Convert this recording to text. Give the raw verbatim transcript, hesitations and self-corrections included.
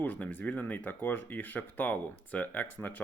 Звільнений також і Шепталу, це екс-начальник.